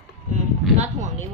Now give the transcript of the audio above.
ก็ถ่วงนี้